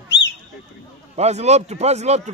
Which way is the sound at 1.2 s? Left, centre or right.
Right.